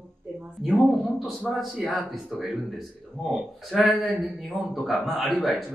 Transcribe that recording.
ってます。日本も本当素晴らしいアーティストがいるんですけども、知らない間に日本とか、あるいは一部